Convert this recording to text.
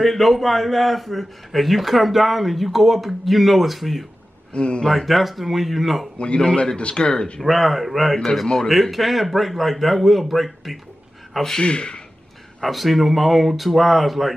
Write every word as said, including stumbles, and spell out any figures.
Ain't nobody laughing, and you come down and you go up, you know it's for you. Mm. Like, that's the when you know. You know. When you don't let it discourage you. Right, right. You let it motivate you. It can break, like, that will break people. I've seen it. I've seen it with my own two eyes. Like,